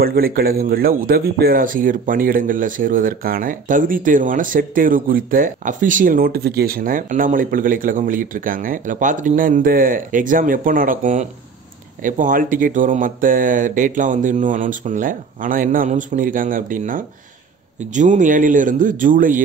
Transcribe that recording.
பல்கலைக்கழகங்களில் உதவி பேராசிரியர் பணியிடங்களில் சேர்வதற்கான தகுதி தேர்வான செட் தேர்வு குறித்த அஃபிஷியல் நோட்டிஃபிகேஷனை அண்ணாமலை பல்கலைக்கழகம் வெளியிட்டிருக்காங்க. இதில் பார்த்துட்டிங்கன்னா இந்த எக்ஸாம் எப்போ நடக்கும், எப்போ ஹால் டிக்கெட் வரும், மற்ற டேட்லாம் வந்து இன்னும் அனௌன்ஸ் பண்ணல. ஆனால் என்ன அனௌன்ஸ் பண்ணியிருக்காங்க அப்படின்னா, ஜூன் 7லிருந்து ஜூலை